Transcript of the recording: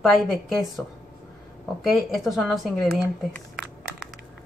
Pay de queso. Ok, estos son los ingredientes.